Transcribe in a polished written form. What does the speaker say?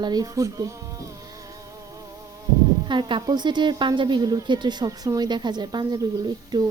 কালারই ফুটবে। আর কাপল সেটের পাঞ্জাবিগুলোর ক্ষেত্রে সবসময় দেখা যায় পাঞ্জাবিগুলো একটু